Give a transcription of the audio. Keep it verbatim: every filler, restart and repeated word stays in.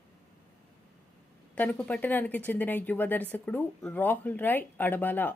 తణుకు పట్టణానికి చెందిన యువ దర్శకుడు రాహుల్ రాయ్ అడబాల.